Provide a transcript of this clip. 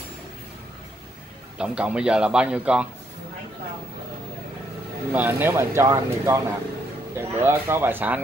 Tổng cộng bây giờ là bao nhiêu con? Mấy con. Nhưng mà nếu mà cho anh thì con nào? Thì bữa có bà xã anh.